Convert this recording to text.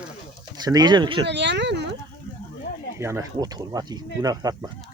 Sen de yiyecek misin? Bunlar yanar mı? Yanar. Ot oğlum at, günah atma.